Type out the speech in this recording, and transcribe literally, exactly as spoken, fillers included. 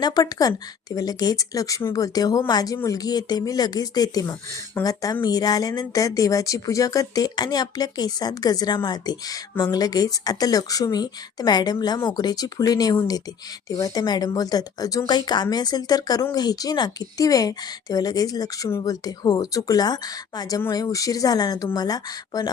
ना पटकन. तेव्हा लगेच लक्ष्मी बोलते, हो माझी मुलगी येते, मी लगेच देते. मग मग आता मीरा आल्यानंतर देवाची पूजा करते आणि आपल्या केसात गजरा माळते. मग लगेच आता लक्ष्मी त्या मॅडमला मोगऱ्याची फुले नेऊन देते. तेव्हा त्या मॅडम बोलतात, अजून काही कामे असेल तर करून घ्यायची ना, किती वेळ? तेव्हा लगेच लक्ष्मी बोलते, हो चुकला, माझ्यामुळे उशीर झाला ना तुम्हाला, पण.